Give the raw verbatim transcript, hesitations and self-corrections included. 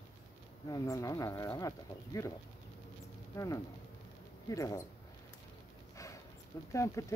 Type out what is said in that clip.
No, no, no, no, I'm not the hoe. You the hoe. No, no, no. You the hoe. So damn.